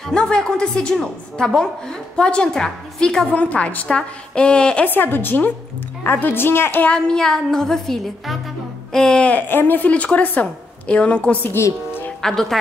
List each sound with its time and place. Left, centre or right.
0.1 s a woman's voice: centre
3.3 s a woman's voice: centre
6.9 s a woman's voice: centre
12.2 s speech: centre